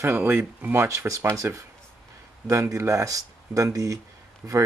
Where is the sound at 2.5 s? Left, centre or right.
Right.